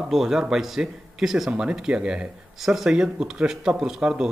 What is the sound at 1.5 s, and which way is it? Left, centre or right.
A man's voice, centre.